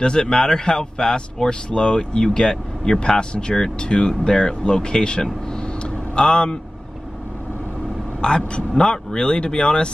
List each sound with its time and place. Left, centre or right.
0.0 s a man's voice: left
8.2 s a man's voice: left